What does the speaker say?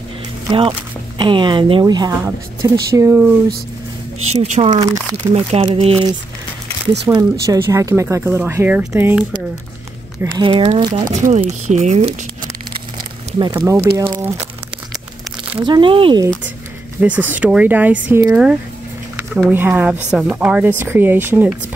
Yep. And there we have tennis shoes, shoe charms you can make out of these. This one shows you how you can make like a little hair thing for your hair. That's really cute. You can make a mobile. Those are neat. This is Story Dice here. And we have some artist creation. It's